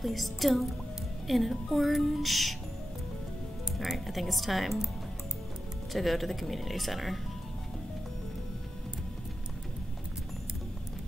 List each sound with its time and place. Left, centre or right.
0.0 s a woman's voice: centre
3.7 s a woman's voice: centre
5.9 s a woman's voice: centre